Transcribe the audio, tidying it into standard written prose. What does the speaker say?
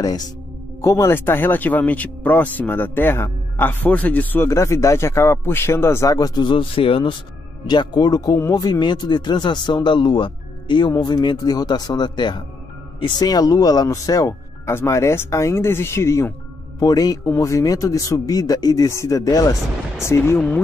Marés. Como ela está relativamente próxima da Terra, a força de sua gravidade acaba puxando as águas dos oceanos de acordo com o movimento de translação da Lua e o movimento de rotação da Terra. E sem a Lua lá no céu, as marés ainda existiriam, porém o movimento de subida e descida delas seriam